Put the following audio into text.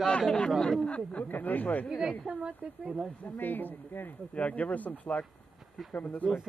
Come this way. You guys come up this way? Amazing. Yeah, give her some slack. Keep coming this way.